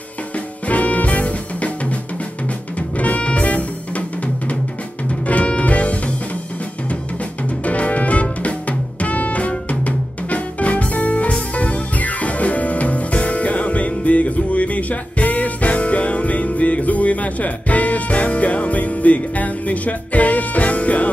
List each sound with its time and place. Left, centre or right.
0.7 s music: left
3.0 s music: left
5.2 s music: left
7.4 s music: left